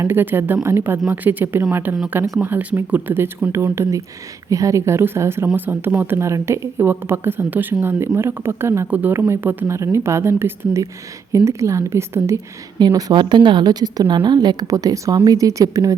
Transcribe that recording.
గ్రాండ్గా చేద్దాం అని పద్మాక్షి చెప్పిన మాటలను కనక మహాలక్ష్మి గుర్తు తెచ్చుకుంటూ ఉంటుంది. విహారీ గారు సహస్రమ్మ సొంతమవుతున్నారంటే ఒక పక్క సంతోషంగా ఉంది, మరొక పక్క నాకు దూరం అయిపోతున్నారని బాధ అనిపిస్తుంది. ఎందుకు ఇలా అనిపిస్తుంది? నేను స్వార్థంగా ఆలోచిస్తున్నానా, లేకపోతే స్వామీజీ చెప్పిన